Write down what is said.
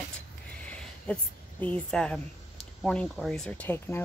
It's these morning glories are taking